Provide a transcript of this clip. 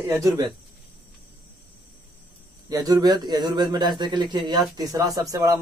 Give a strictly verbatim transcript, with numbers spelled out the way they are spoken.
यजुर्वेद, यजुर्वेद यजुर्वेद में डैश देके लिखिए, यह तीसरा सबसे बड़ा।